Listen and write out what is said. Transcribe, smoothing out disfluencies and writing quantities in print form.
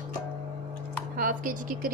Half KG के करीब।